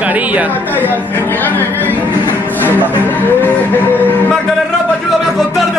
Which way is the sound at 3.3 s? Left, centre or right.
Left.